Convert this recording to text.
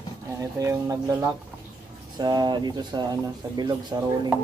Ayan, ito yung nagla-lock sa dito sa ano, sa bilog, sa rolling.